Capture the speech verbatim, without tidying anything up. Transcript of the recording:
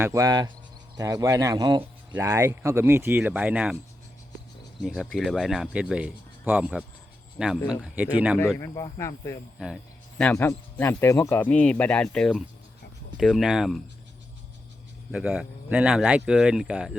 หากว่าถ้าหากว่าน้ำเขาหลายเขาก็มีที่ระบายน้ำนี่ครับที่ระบายน้ำเพชรไว้พร้อมครับน้ำมันเฮ็ดที่น้ำลด แมันบ่น้ำเติม อ่าน้ำครับน้ำเติมเขาก็มีบาดาลเติม เติมน้ำแล้วก็น้ำหลายเกินก็